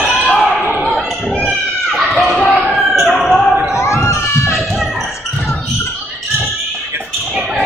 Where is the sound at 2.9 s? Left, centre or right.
Centre.